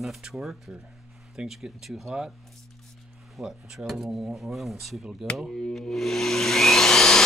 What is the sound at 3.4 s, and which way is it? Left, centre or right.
Speech, centre.